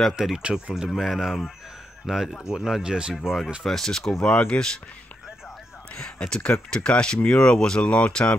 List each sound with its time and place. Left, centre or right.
0.1 s speech: centre
0.4 s speech: centre
0.9 s speech: centre
3.2 s speech: centre
4.5 s speech: left
5.9 s speech: centre